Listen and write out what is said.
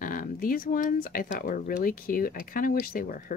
These ones I thought were really cute. I kind of wish they were her.